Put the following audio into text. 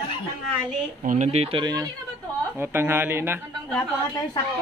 Tanghali. Oh, nandito rin yun. Oh, tanghali na. Wala pa nga tayo sakto.